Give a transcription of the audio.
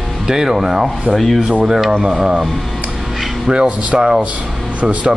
Dado now that I used over there on the rails and stiles for the stub.